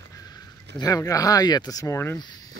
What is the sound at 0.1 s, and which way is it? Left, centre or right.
Speech, left.